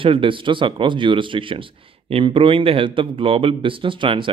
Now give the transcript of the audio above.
Distress across jurisdictions, improving the health of global business transactions.